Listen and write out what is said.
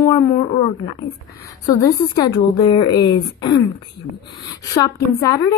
More and more organized. So this is scheduled. There is excuse me, Shopkins Saturday.